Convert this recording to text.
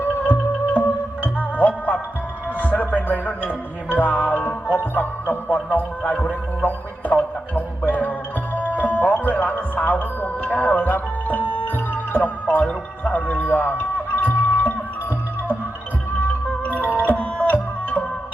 พบกับศิลปินวัยรุ่นในทีมงานพบกับน้องบอลน้องชายคนเล็กของน้องมิกต่อจากน้องเบล พร้อมด้วยหลานสาวของดวงแก้วครับ น้องปอยลูกท่าเรือ